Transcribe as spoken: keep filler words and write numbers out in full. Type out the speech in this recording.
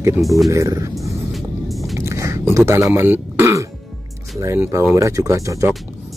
Boler. Untuk tanaman selain bawang merah juga cocok.